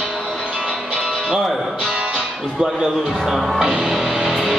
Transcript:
All right, it's Black Yellow time.